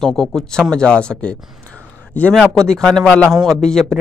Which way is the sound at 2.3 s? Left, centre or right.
Centre.